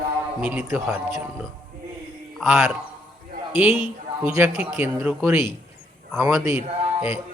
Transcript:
মিলিত হওয়ার জন্য। আর এই পূজাকে কেন্দ্র করেই আমাদের।